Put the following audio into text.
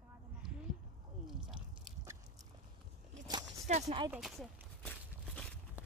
Gerade machen. So. Jetzt ist das eine Eidechse.